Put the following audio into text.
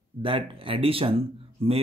That addition may